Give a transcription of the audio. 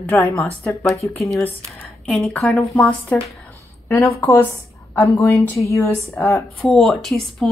Dry mustard, but you can use any kind of mustard. And of course, I'm going to use 4 teaspoons.